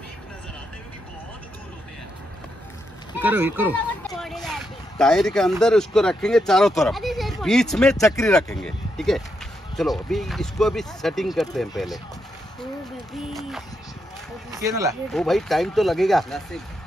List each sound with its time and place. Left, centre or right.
3.2 s speech: centre
13.3 s speech: centre